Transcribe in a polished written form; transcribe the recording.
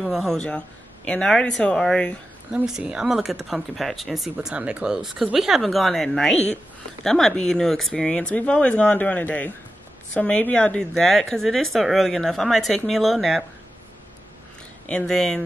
We're gonna hold y'all. And I already told Ari, let me see. I'm gonna look at the pumpkin patch and see what time they close. Because we haven't gone at night. That might be a new experience. We've always gone during the day. So maybe I'll do that because it is still early enough. I might take me a little nap. And then